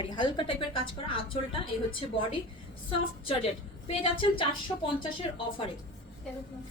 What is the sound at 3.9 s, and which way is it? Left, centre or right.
A woman's voice, left.